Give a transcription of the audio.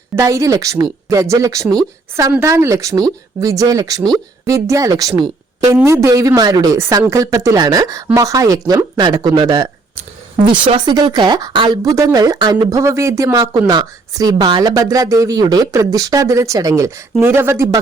ധൈര്യലക്ഷ്മി, ഗജലക്ഷ്മി, സന്താനലക്ഷ്മി, വിജയലക്ഷ്മി, വിദ്യാലക്ഷ്മി എന്നീ ദേവിമാരുടെ സങ്കല്പത്തിലാണ് മഹായജ്ഞം നടക്കുന്നത്. വിശ്വാസികൾക്ക് അത്ഭുതങ്ങൾ അനുഭവവേദ്യമാക്കുന്ന ശ്രീ ബാലഭദ്ര ദേവിയുടെ പ്രതിഷ്ഠാദിന ചടങ്ങിൽ നിരവധി.